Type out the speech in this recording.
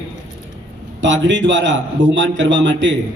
પાઘડી દ્વારા બહુમાન કરવા માટે.